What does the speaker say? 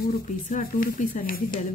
2 rupees. ఆ 2 rupees అనేది delivery.